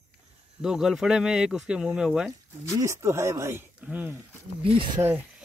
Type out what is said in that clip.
दो गलफड़े में, एक उसके मुंह में हुआ है। 20 तो है भाई। 20 है।